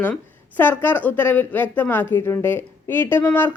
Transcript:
സർക്കാർ ഉത്തരവിൽ വ്യക്തമാക്കിയിട്ടുണ്ട്. വീട്ടമ്മമാർക്ക്.